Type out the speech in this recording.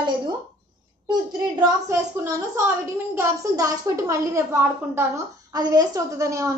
లేదు. 2-3 డ్రాప్స్ వేసుకున్నాను. సో ఆ విటమిన్ క్యాప్సూల్ దాచిపెట్టి మళ్ళీ రేపు వాడుకుంటాను, అది వేస్ట్ అవుతుందని.